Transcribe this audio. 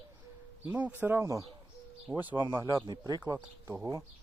Ну, все одно, ось вам наглядний приклад того,